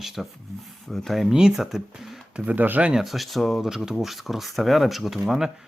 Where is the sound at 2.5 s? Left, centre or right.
Right.